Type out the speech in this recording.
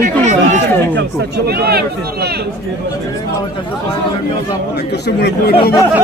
Tak to se mu nepovedlo moc.